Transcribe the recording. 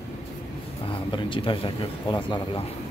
Birinchi etajdagi holatlari bilan.